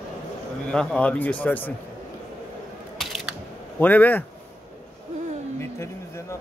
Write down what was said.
Öyle, Ha, abin göstersin. O ne be? Metalin üzerine.